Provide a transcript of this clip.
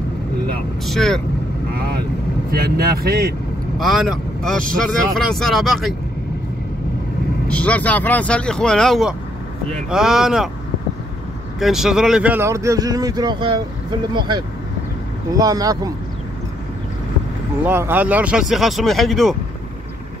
لا. الشير. فيها النخيل. أنا الشجر ديال فرنسا راه باقي. الشجر تاع فرنسا الاخوان ها هو. أنا كاين الشجرة اللي فيها العرض ديال 2 متر في المحيط. الله معكم. الله هاد العرش هادشي خاصهم يحيدوه.